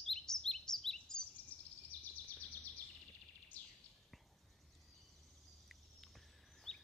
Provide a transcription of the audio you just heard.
(no speech)